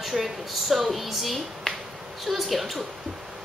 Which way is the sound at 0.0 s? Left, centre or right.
Centre.